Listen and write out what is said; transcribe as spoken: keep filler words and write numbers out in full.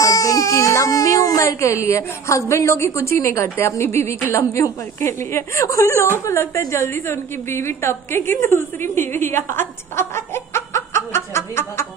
Husband की लंबी उम्र के लिए। हस्बैंड लोग ही कुछ ही नहीं करते अपनी बीवी की लंबी उम्र के लिए। उन लोगों को लगता है जल्दी से उनकी बीवी टपके कि दूसरी बीवी आ जाए।